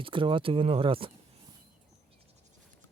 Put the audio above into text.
Відкривати виноград.